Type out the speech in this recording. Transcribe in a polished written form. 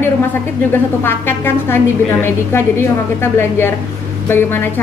Di rumah sakit juga satu paket kan sekarang di Bina Medika, jadi memang kita belajar bagaimana.